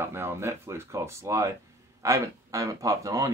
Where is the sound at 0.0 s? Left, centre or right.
Centre.